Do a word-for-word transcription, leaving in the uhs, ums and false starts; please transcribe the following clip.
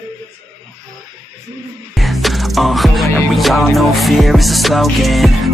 Uh, and we all know fear is a slogan.